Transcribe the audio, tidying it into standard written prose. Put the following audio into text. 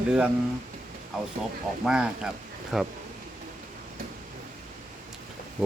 เรื่องเอาศพออกมาครับ ครับ